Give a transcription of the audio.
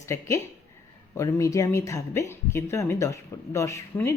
গ্যাসটাকে ওর মিডিয়ামই থাকবে, কিন্তু আমি 10 মিনিট।